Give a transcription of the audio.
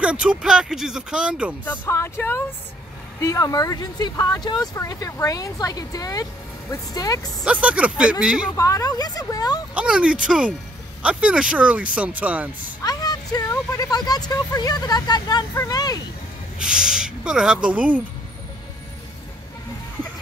Grab two packages of condoms. The ponchos, the emergency ponchos for if it rains like it did with sticks. That's not gonna fit me. Mr. Roboto, yes it will. I'm gonna need two. I finish early sometimes. I have two, but if I got two for you, then I've got none for me. Shh, you better have the lube.